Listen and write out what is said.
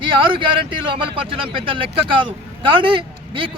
ఈ 6 గ్యారంటీలు అమలు పరచడం పెద్ద లెక్క కాదు. కానీ మీకు